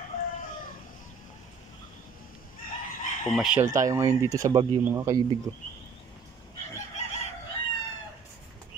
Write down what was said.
Pumasyal tayo ngayon dito sa Baguio mga kaibig ko.